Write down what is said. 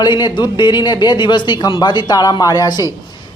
મળીને દૂધ ડેરીને 2 દિવસથી ખંભાથી તાળા માર્યા છે.